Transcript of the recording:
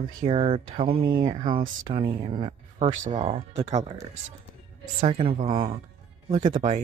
Here, tell me how stunning, first of all, the colors. Second of all, look at the bite.